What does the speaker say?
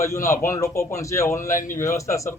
આજુબાજુના અભણ લોકો પણ છે. ઓનલાઈનની વ્યવસ્થા.